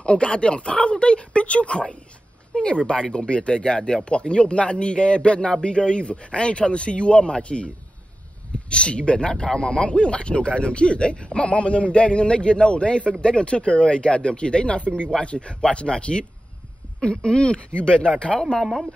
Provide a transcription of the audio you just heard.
On goddamn Father's Day? Bitch, you crazy. Ain't everybody gonna be at that goddamn park. And your not need ass better not be there either. I ain't trying to see you or my kids. Shit, you better not call my mama. We ain't watching no goddamn kids. My mama and them and daddy and them, they getting old. They ain't finna, they done took care of their goddamn kids. They not finna be watching our kid. Mm-mm. You better not call my mama.